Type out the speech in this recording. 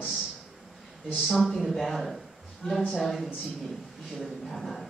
There's something about it. You don't say I live in Sydney if you live in Parramatta.